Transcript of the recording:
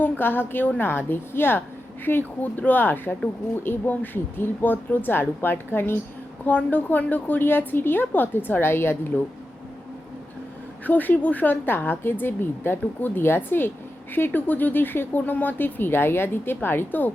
কাহাকেও না দেখিয়া সেই ক্ষুদ্র আশাটুকু এবং শিথিলপত্র চারুপাঠখানি খণ্ড খণ্ড করিয়া ছিঁড়িয়া পথে ছড়াইয়া দিল। শশিভূষণ তাহাকে যে বিদ্যাটুকু দিয়াছে সেটুকু যদি সে কোনো মতে ফিরাইয়া দিতে পারিত।